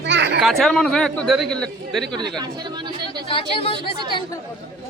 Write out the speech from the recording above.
কাছের মানুষ হয়ে একটু দেরি করে কেন? কাছের মানুষ বেশি টেনশন করে।